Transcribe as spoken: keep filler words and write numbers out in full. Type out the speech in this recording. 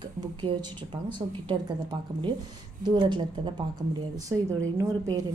புக்கே வச்சுட்ருப்பாங்க. ஸோ கிட்ட இருக்கிறத பார்க்க முடியும், தூரத்தில் இருக்கிறத பார்க்க முடியாது. ஸோ இதோட இன்னொரு பேர்.